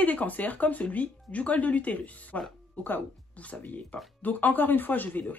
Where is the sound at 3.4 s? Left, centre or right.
Left.